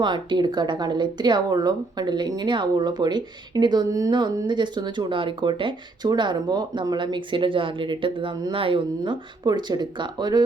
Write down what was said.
വാട്ടിയെടുക്കുക കേട്ടോ. കണ്ടില്ലേ, ഇത്തിരി ആവുള്ളൂ, കണ്ടില്ലേ, ഇങ്ങനെ ആവുള്ളൂ പൊടി. ഇനി ഇതൊന്ന് ജസ്റ്റ് ഒന്ന് ചൂടാറിക്കോട്ടെ. ചൂടാറുമ്പോൾ നമ്മൾ മിക്സിയുടെ ജാറിലിട്ടിട്ട് ഇത് നന്നായി ഒന്ന് പൊടിച്ചെടുക്കുക. ഒരു